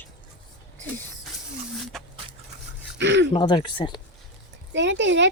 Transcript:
Ne kadar güzel. Zeynep teyze.